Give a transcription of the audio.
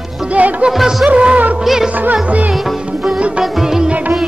خدای کو په سرور کې سوځي دل د دې.